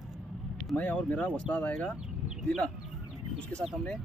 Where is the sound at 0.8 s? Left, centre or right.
Left.